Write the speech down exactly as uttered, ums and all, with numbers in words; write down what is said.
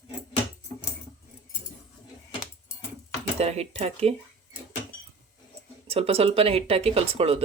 ಈ ಥರ ಹಿಟ್ಟು ಹಾಕಿ ಸ್ವಲ್ಪ ಸ್ವಲ್ಪನೇ ಹಿಟ್ಟು ಹಾಕಿ ಕಲಿಸ್ಕೊಳ್ಳೋದು.